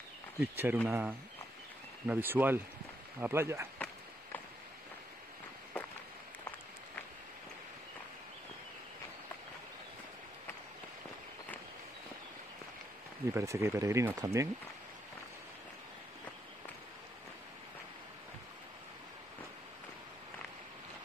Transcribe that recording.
Y echar una visual a la playa. Y parece que hay peregrinos también.